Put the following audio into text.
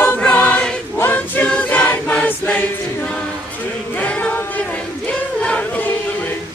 Bright, won't you guide my sleigh tonight? Then all the reindeer loved him.